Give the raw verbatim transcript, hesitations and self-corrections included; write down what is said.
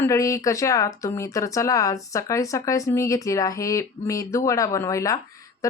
मंडळी, कसे आहात तुम्ही? तर चला, आज सकाळी सकाळीच मी घेतलेला आहे मेदूवडा बनवायला. तर.